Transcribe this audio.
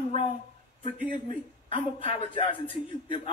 Wrong, forgive me. I'm apologizing to you if